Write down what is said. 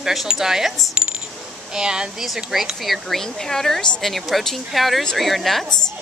Special diets. And these are great for your green powders and your protein powders or your nuts.